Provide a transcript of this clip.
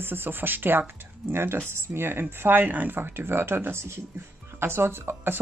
Ist es so verstärkt, ne, dass es mir entfallen einfach die Wörter, dass ich